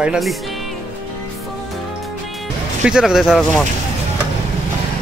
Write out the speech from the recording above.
Finally पीछे रख दे सारा सामान।